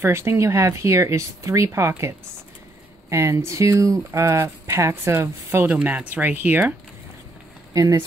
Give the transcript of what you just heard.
First thing you have here is 3 pockets and 2 packs of Photomats right here. In this